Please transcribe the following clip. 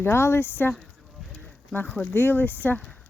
Гулялися, находилися.